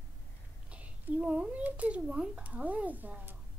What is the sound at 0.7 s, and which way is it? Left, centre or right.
Speech, right.